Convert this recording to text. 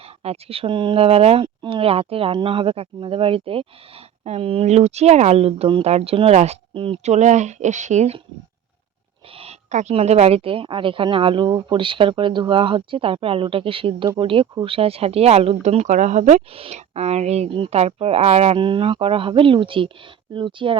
আজকে সন্ধ্যাবেলা রাতে রান্না হবে কাকিমাদের বাড়িতে লুচি আর আলুর দম। তার জন্য চলে এসেছি কাকিমাদের বাড়িতে। আর এখানে আলু পরিষ্কার করে ধোয়া হচ্ছে, তারপর আলুটাকে সিদ্ধ করিয়ে খোসা ছাড়িয়ে আলুর দম করা হবে। আর এই তারপর আর রান্না করা হবে লুচি। লুচি আর।